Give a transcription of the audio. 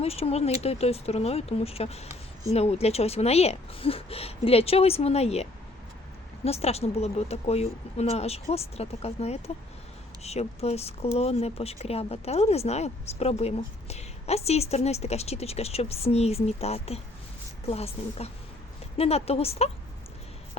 Що можна і тою, і тою стороною, тому що, ну, для чогось вона є. Для чогось вона є. Ну, страшно було б такою, вона аж гостра така, знаєте, щоб скло не пошкрябати. Але не знаю, спробуємо. А з цієї сторони ось така щіточка, щоб сніг змітати. Класненька. Не надто густа.